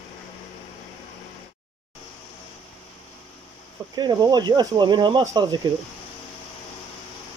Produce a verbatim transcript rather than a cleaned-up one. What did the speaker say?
فكينا بواجي أسوأ منها ما صار زي كذا.